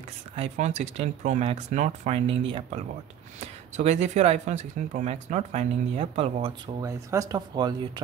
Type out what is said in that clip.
iPhone 16 Pro Max not finding the Apple Watch. So guys, if your iPhone 16 Pro Max not finding the Apple Watch, so guys, first of all you